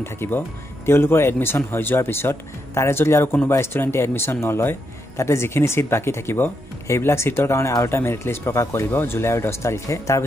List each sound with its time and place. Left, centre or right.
0.0 s speech: left